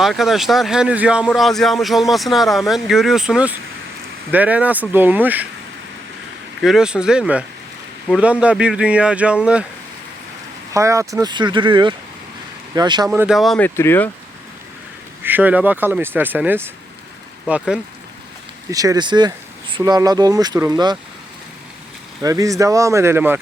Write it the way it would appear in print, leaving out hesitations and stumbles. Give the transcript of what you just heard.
Arkadaşlar henüz yağmur az yağmış olmasına rağmen görüyorsunuz dere nasıl dolmuş. Görüyorsunuz değil mi? Buradan da bir dünya canlı hayatını sürdürüyor. Yaşamını devam ettiriyor. Şöyle bakalım isterseniz. Bakın içerisi sularla dolmuş durumda. Ve biz devam edelim arkadaşlar.